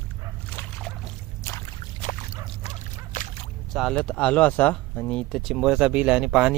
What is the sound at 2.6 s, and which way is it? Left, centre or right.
Dog, left.